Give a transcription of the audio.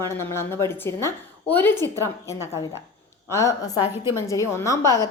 നമ്മൾ അന്ന് പഠിച്ചിരുന്ന ഒരു ചിത്രം എന്ന കവിത. ആ സാഹിത്യമഞ്ജരി ഒന്നാം ഭാഗത്ത്.